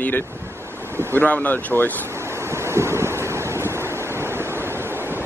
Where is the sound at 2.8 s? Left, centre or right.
Right.